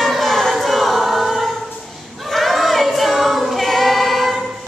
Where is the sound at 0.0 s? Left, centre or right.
Centre.